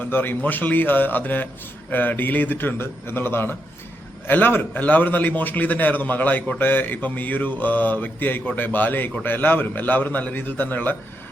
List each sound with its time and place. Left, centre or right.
0.0 s mantra: left